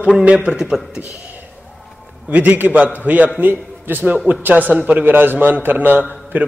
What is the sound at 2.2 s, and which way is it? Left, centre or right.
A man's voice, right.